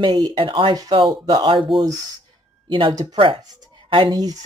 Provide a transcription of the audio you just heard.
Me and I felt that I was, you know, depressed. And he